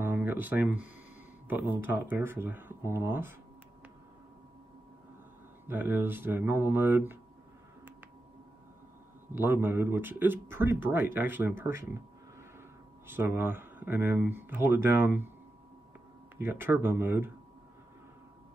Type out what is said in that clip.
Got the same button on the top there for the on off. That is the normal mode, low mode, which is pretty bright actually in person. So, and then hold it down, you got turbo mode.